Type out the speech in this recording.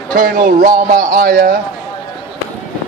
Colonel Rama Iyer.